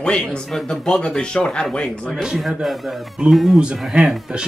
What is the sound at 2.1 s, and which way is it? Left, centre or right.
Speech, centre.